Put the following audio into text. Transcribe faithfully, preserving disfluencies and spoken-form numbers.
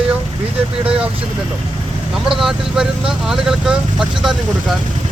B J പിയുടെയോ ആവശ്യമില്ലല്ലോ. നമ്മുടെ നാട്ടിൽ വരുന്ന ആളുകൾക്ക് ഭക്ഷ്യധാന്യം കൊടുക്കാൻ.